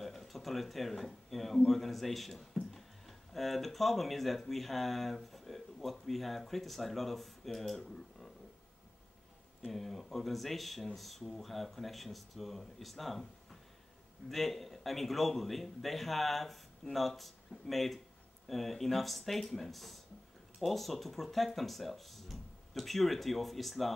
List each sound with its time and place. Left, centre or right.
0.0 s speech: centre
9.7 s speech: centre
14.3 s speech: centre